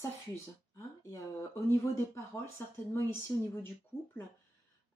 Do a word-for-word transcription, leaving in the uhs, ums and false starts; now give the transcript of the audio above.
Ça fuse. Hein. Et, euh, au niveau des paroles, certainement ici au niveau du couple,